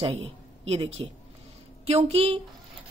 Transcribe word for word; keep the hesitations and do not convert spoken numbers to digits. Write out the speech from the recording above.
चाहिए। ये देखिए, क्योंकि।